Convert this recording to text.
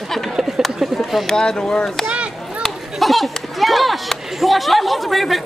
From bad to worse. Gosh, I love to be.